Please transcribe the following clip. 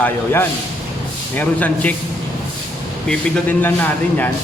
Tayo yan. Meron siyang check. Pipindutin lang natin yan.